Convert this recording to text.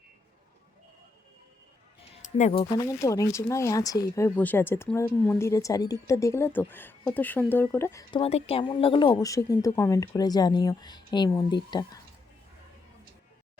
দেখো ওখানে কিন্তু অনেকজনই আছে, এইভাবে বসে আছে। তোমরা মন্দিরের চারিদিকটা দেখলে তো কত সুন্দর করে। তোমাদের কেমন লাগলো অবশ্যই কিন্তু কমেন্ট করে জানিও এই মন্দিরটা।